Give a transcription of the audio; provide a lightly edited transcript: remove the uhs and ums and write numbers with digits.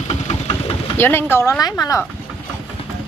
Giờ nên cầu nó lấy mà lọ.